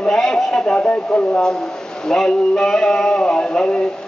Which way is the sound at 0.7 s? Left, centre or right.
Left.